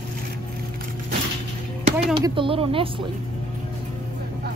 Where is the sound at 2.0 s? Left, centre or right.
Centre.